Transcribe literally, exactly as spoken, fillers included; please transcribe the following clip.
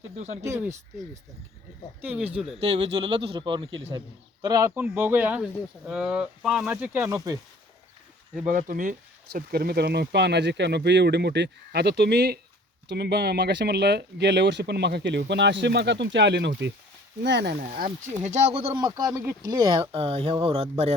किती दिवसांनी केली? तेवीस तेवीस तारखेला, तेवीस जुलै. तेवीस जुलैला दुसरी फवारणी केली साहेब. तर आपण बघूया एकवीस दिवसांनी. अं, पानाचे कॅनोपे हे बघा तुम्ही शेतकरी मित्रांनो, पानाचे कॅनोपे एवढे मोठे. आता तुम्ही तुम्ही ब- मगाशी म्हणलं गेल्या वर्षी पण मका केली होती, पण अशी मका तुमची आली नव्हती. नाही नाही नाही आमची ह्याच्या अगोदर मका आम्ही घेतली ह्या अं, ह्या वावरात बऱ्याच.